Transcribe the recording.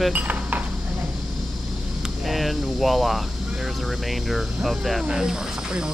It. And voila, there's the remainder of that metatarsus.